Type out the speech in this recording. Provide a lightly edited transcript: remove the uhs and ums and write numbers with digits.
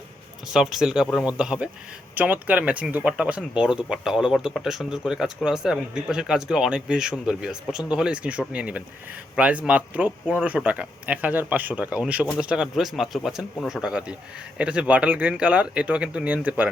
Soft silk কাপড়ের মধ্যে হবে। চমৎকার ম্যাচিং দোপাট্টা পাচ্ছেন, বড় দোপাট্টা, অল ওভার দোপাট্টা সুন্দর করে কাজ করা আছে এবং দুই পাশের কাজগুলো অনেক বেশি সুন্দর ভিউয়ার্স। পছন্দ হলে স্ক্রিনশট নিয়ে নেবেন। প্রাইস মাত্র 1500 টাকা, 1500 টাকা, 1950 টাকার ড্রেস মাত্র পাচ্ছেন 1500 টাকা দিয়ে। এটা হচ্ছে bottle green colour, এটাও কিন্তু নিয়ে নিতে পারেন।